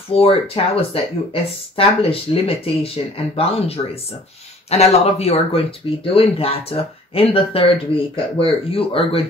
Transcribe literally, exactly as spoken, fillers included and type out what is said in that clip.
Four Towers, that you establish limitation and boundaries. And a lot of you are going to be doing that uh, in the third week, where you are going.